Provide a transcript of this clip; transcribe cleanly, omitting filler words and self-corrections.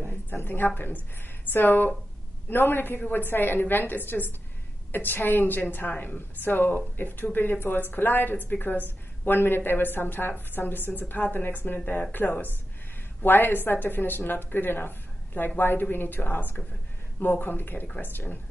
Something happens. So normally people would say an event is just a change in time. So if two billiard balls collide, it's because one minute they were some distance apart, the next minute they're close. Why is that definition not good enough? Like, why do we need to ask a more complicated question?